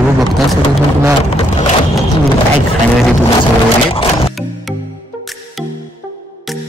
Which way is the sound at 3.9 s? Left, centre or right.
Centre.